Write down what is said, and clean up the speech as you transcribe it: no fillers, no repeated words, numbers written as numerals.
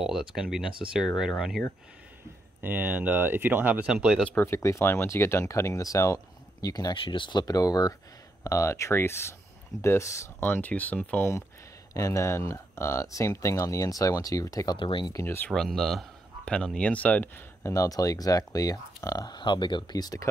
Hole that's going to be necessary right around here. And if you don't have a template, that's perfectly fine. Once you get done cutting this out, you can actually just flip it over, trace this onto some foam, and then same thing on the inside. Once you take out the ring, you can just run the pen on the inside, and that'll tell you exactly how big of a piece to cut.